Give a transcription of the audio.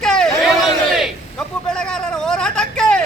ಕಬ್ಬು ಬೆಳೆಗಾರರ ಹೋರಾಟಕ್ಕೆ.